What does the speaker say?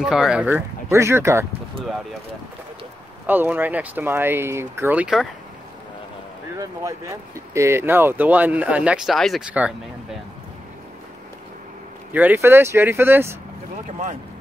Car ever. Where's your car? The blue Audi over there. Oh, the one right next to my girly car? Are you driving the white van? No, the one next to Isaac's car. The man van. You ready for this? You ready for this? Yeah, but look at mine.